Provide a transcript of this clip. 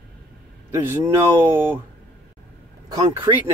There's no concreteness.